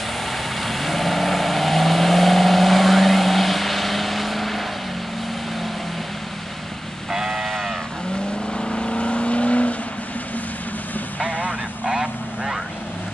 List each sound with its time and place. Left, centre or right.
0.3 s vehicle: centre
7.1 s vehicle: centre
8.5 s vehicle: centre
11.1 s vehicle: right